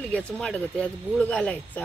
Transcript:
हुलग्याचं माडगं, त्यात गूळ घालायचा.